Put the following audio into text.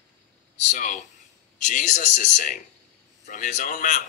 So, Jesus is saying from his own mouth,